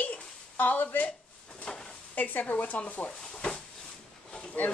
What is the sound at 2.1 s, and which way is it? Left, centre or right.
Speech, left.